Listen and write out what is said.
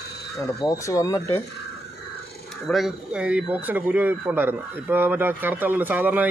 വേണ്ട, പോക്സ് വന്നിട്ട് ഇവിടെ ഈ പോക്സിന്റെ കുരു ഇപ്പോൾ ഉണ്ടായിരുന്നു. ഇപ്പോൾ മറ്റേ കറുത്ത കളറിൽ സാധാരണ.